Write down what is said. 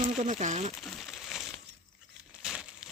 നമുക്കൊന്ന് കാണാം.